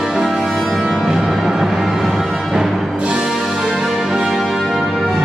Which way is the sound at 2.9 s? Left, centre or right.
Right.